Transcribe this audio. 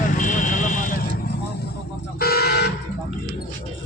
ભગવાન. તમામ મનોકામના.